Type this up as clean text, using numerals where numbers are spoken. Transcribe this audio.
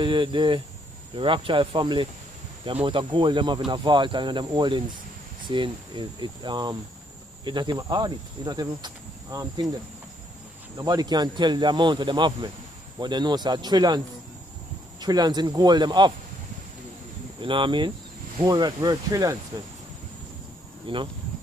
The Rothschild family, the amount of gold them have in a vault and in them holdings, seeing it not even audit, it not even thing there. Nobody can tell the amount of them have, man. But they know it's trillions, trillions in gold them have. You know what I mean? Gold that worth trillions, man. You know?